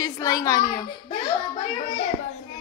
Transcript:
Is laying on you.